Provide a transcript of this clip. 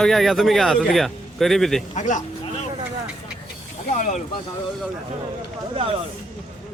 घ्या घ्या, तुम्ही घ्या, हातात घ्या, गरीब ते. हळूहळू, बस, हळूहळू जाऊ द्या. जाऊ द्या हळूहळू.